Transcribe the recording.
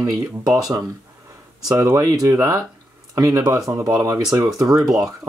The bottom. So the way you do that, I mean they're both on the bottom obviously, with the Roubloff